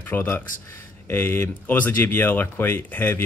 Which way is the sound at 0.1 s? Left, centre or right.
Left.